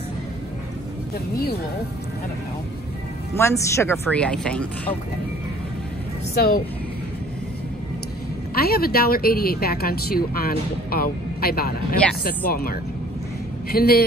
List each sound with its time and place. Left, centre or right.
3.3 s speech: centre
6.3 s speech: left
8.5 s speech: left